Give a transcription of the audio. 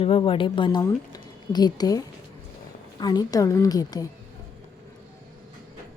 वडे बनवून घेते आणि तळून घेते.